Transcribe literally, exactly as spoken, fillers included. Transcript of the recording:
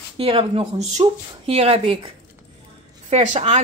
Hier heb ik nog een soep. Hier heb ik verse.